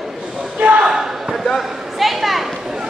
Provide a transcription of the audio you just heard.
Ja! 7.